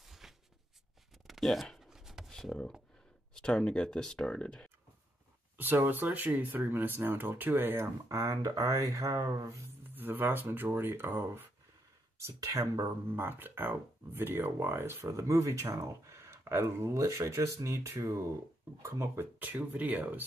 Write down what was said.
Yeah, so it's time to get this started. So it's literally 3 minutes now until 2 a.m. and I have the vast majority of September mapped out video-wise for the movie channel. I literally just need to come up with 2 videos.